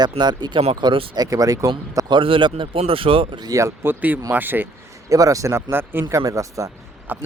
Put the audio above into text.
আপনার ইকামা খরচ একেবারেই কম, খরচ হলো আপনার 1500 রিয়াল প্রতি মাসে। এবার আসেন আপনার ইনকামের রাস্তা। আপনি।